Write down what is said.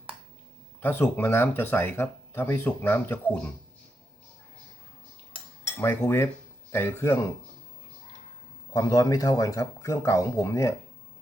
ถ้าสุกมาน้ำจะใสครับ ถ้าไม่สุกน้ำจะขุ่น ไมโครเวฟแต่เครื่อง ความร้อนไม่เท่ากันครับ เครื่องเก่าของผมเนี่ย